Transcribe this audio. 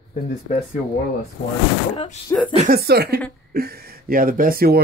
Than this Bestial Warlust one. Oh shit, sorry. Yeah, the Bestial